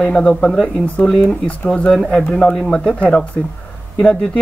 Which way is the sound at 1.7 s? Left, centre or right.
Centre.